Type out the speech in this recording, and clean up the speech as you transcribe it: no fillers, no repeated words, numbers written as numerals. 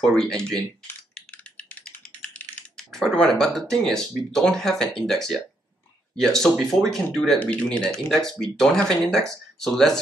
QueryEngine. Try to run it, but the thing is, we don't have an index yet. Yeah, so before we can do that, we do need an index. We don't have an index, so let's